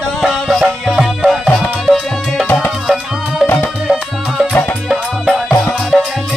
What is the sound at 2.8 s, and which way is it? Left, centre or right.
Music, centre.